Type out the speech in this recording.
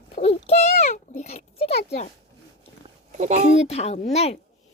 올케야, 우리 같이 가자. 그래. 그 다음날.